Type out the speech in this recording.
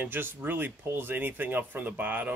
And just really pulls anything up from the bottom.